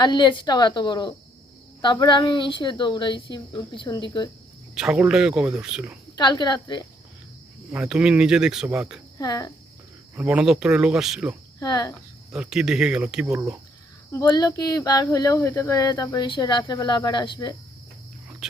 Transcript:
আর লেজটাও এত বড়। তারপরে আমি এসে দৌড়াইছি পিছন দিকে। ছাগলটাকে কবে ধরছিল? কালকে রাত্রে। মানে তুমি নিজে দেখছো বাঘ? হ্যাঁ। মানে বন দপ্তরের লোক আসছিল? হ্যাঁ। তার কি দেখে গেল, কি বললো? বললো কি বাঘ হলেও হতে পারে, তারপরে এসে রাত্রেবেলা আবার আসবে। আচ্ছা।